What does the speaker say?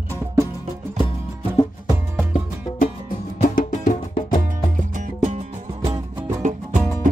(no speech)